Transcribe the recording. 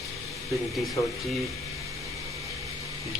भिंडी सब्जी।